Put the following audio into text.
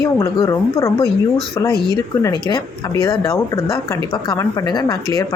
உங்களுக்கு ரொம்ப ரொம்ப யூஸ்ஃபுல்லாக இருக்குன்னு நினைக்கிறேன். அப்படி ஏதாவது டவுட் இருந்தால் கண்டிப்பாக கமெண்ட் பண்ணுங்கள், நான் கிளியர்.